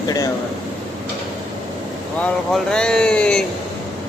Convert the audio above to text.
નીકળે હવે. ખોલ ખોલ રે.